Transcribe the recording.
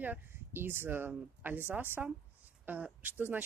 Из Альзаса. Что значит?